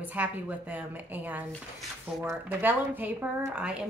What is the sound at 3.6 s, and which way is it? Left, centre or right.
Speech, right.